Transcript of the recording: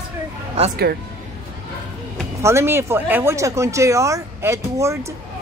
Oscar. Follow me for Edward Chacon Jr. Edward.